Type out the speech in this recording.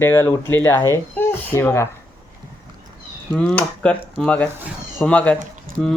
Girl उठलेले आहे. हे बघा. कर उमा कर, उमा कर.